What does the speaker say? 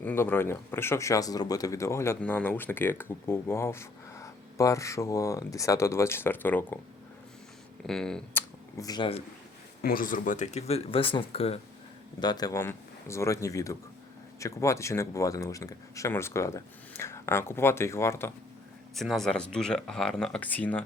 Доброго дня. Прийшов час зробити відеогляд на наушники, які купував 1.10.24 року. Вже можу зробити які висновки, дати вам зворотній відгук. Чи купувати, чи не купувати наушники. Що я можу сказати? Купувати їх варто. Ціна зараз дуже гарна, акційна.